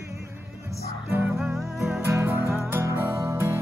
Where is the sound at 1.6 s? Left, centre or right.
Centre.